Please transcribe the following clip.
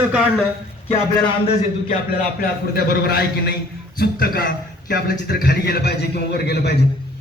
काढलं की आपल्याला अंदाज येतो की आपल्याला आपल्या आकृत्या बरोबर आहे की नाही, चुकतं का, की आपलं चित्र खाली गेलं पाहिजे किंवा वर गेलं पाहिजे.